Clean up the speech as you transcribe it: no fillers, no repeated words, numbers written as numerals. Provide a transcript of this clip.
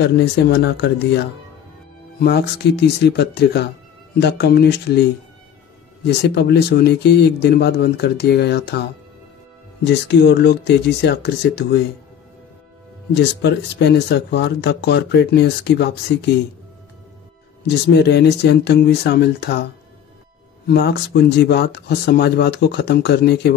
करने से मना कर दिया। मार्क्स की तीसरी पत्रिका the communist league, जिसे पब्लिश होने के एक दिन बाद बंद कर दिया गया था, जिसकी ओर लोग तेजी से आकर्षित हुए, जिस पर स्पेनिश अखबार the corporate ने उसकी वापसी की, जिसमें रेनिस जैनतुंग भी शामिल था। मार्क्स पूंजीवाद और समाजवाद को खत्म करने के।